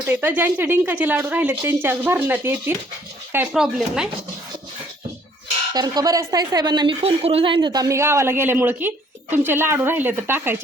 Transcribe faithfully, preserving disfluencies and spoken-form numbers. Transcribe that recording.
तर ज्यांचे डिंकाचे लाडू राहिले त्यांच्या आज भरण्यात येतील, काय प्रॉब्लेम नाही. कारण का बऱ्याच ताई साहेबांना मी फोन करून सांगितलं होतं, मी गावाला गेल्यामुळं की तुमचे लाडू राहिले तर टाकायचे.